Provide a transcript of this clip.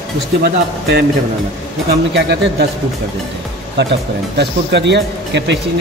उसके बाद आप पैरामीटर बनाना, तो हमने क्या करते हैं 10 फुट कर देते हैं, cut off current 10 foot कर दिया, कैपेसिटी।